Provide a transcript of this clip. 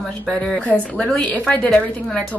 Much better, because literally if I did everything that I told